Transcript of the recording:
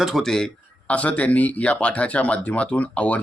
होते, असं त्यांनी या पाठाच्या माध्यमातून आवर्जून.